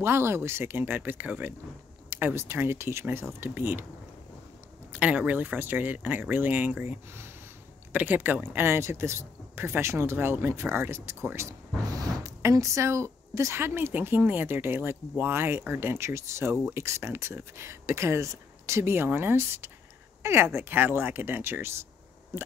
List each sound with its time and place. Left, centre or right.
0.0 s speech: right
2.0 s speech: right
4.9 s speech: right
11.9 s a sound: right
13.6 s speech: right